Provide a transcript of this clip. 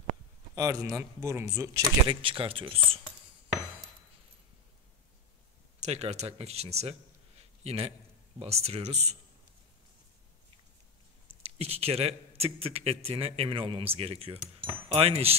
Ardından borumuzu çekerek çıkartıyoruz. Tekrar takmak için ise yine bastırıyoruz. İki kere tık tık ettiğine emin olmamız gerekiyor. Aynı işlem.